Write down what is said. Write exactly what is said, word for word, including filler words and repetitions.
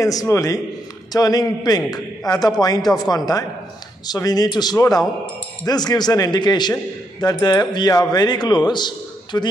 And slowly turning pink at the point of contact. So we need to slow down. This gives an indication that the, we are very close to the